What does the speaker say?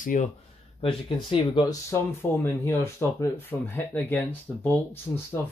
But as you can see, we've got some foam in here stopping it from hitting against the bolts and stuff.